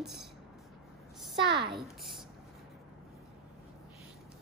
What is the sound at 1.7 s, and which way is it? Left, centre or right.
Speech, centre.